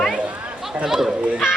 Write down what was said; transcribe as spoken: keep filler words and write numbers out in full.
ท่านเปิดเอง